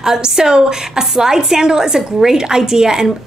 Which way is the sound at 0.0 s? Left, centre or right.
Centre.